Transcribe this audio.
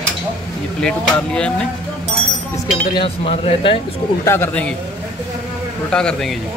ये प्लेट उतार लिया है हमने, इसके अंदर यहाँ सामान रहता है, इसको उल्टा कर देंगे, उल्टा कर देंगे जी।